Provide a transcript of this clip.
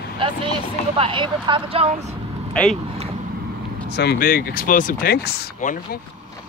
That's a single by Avery Papa John's. Hey, some big explosive tanks. Wonderful.